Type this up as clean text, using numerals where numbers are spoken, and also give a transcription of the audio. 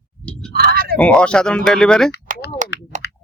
এবং অসাধারণ ডেলিভারি।